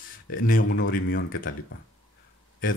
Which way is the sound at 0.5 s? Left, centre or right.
Left.